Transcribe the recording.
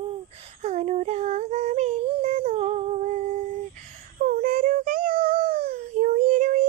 അനുരാഗമെന്ന now. ഉണരുകയായുയിരുയിരേ.